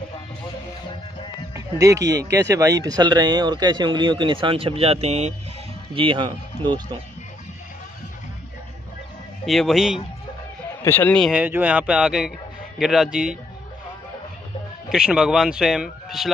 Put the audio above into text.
देखिए कैसे भाई फिसल रहे हैं और कैसे उंगलियों के निशान छप जाते हैं। जी हाँ दोस्तों, ये वही फिसलनी है जो यहाँ पे आके गिरिराज जी कृष्ण भगवान स्वयं फिसला।